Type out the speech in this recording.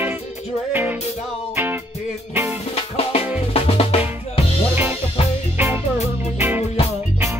Drag it on, didn't hear you calling. What about the flame that burned when you were young?